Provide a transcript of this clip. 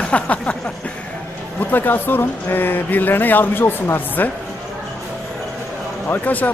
Mutlaka sorun, birilerine yardımcı olsunlar size. Arkadaşlar.